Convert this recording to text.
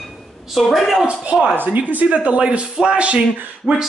So right now it's paused, and you can see that the light is flashing, which